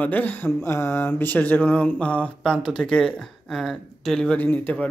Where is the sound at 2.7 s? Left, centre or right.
Centre.